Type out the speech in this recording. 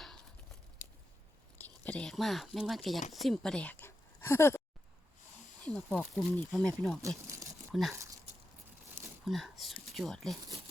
กินปลาแดกมา แมงวันก็อยากซิมปลาแดก ให้มาพ้อกลุ่มนี่พ่อแม่พี่น้องเอ้ย พุ้นน่ะ พุ้นน่ะ สุดยอดเลย